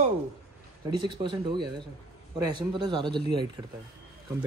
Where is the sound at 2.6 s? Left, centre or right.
Centre.